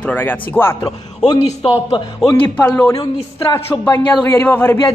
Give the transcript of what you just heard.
Ragazzi, 4. Ogni stop, ogni pallone, ogni straccio bagnato che gli arrivava a fare piedi.